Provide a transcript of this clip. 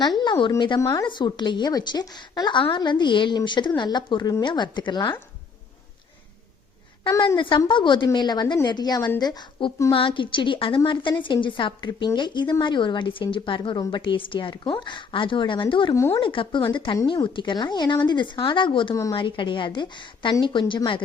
நல்லா ஒரு மிதமான சூட்லேயே வச்சு நல்லா 6லேருந்து 7 நிமிஷத்துக்கு நல்லா பொறுமையாக வறுத்துக்கலாம். நம்ம இந்த சம்பா கோதுமையில் வந்து நிறையா வந்து உப்புமா, கிச்சடி அது மாதிரி தானே செஞ்சு சாப்பிட்ருப்பீங்க. இது மாதிரி ஒரு வாட்டி செஞ்சு பாருங்கள், ரொம்ப டேஸ்டியாக இருக்கும். அதோட வந்து ஒரு 3 கப்பு வந்து தண்ணி ஊற்றிக்கலாம். ஏன்னா வந்து இது சாதா கோதுமை மாதிரி கிடையாது, தண்ணி கொஞ்சமாக.